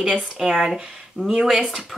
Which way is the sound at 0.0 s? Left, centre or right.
Centre.